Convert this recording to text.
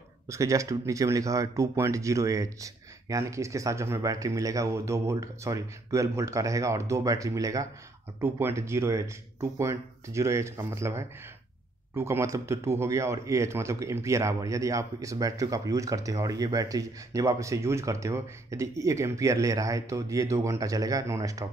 उसके जस्ट नीचे में लिखा है 2.0 Ah, यानी कि इसके साथ जो हमें बैटरी मिलेगा वो 12 वोल्ट का रहेगा और 2 बैटरी मिलेगा। और 2.0 Ah का मतलब है 2 का मतलब तो 2 हो गया और AH मतलब कि एम्पियर our. यदि आप इस बैटरी को आप यूज करते हो और ये बैटरी जब आप इसे यूज करते हो यदि 1 एम्पियर ले रहा है तो ये 2 घंटा चलेगा नॉन स्टॉप।